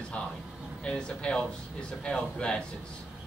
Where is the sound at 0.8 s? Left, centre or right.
Centre.